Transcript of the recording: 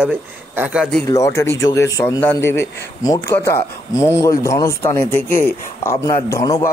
একাধিক লটারি যোগের সন্ধান দেবে। মোট কথা, মঙ্গল ধনস্থানে থেকে আপনার ধনভাগ্য।